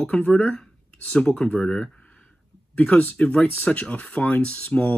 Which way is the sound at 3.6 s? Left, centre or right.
Left.